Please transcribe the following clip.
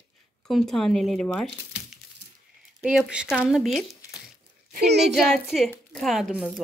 Kum taneleri var. Ve yapışkanlı bir Fil Necati kağıdımız var.